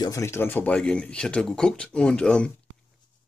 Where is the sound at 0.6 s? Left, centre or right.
Left.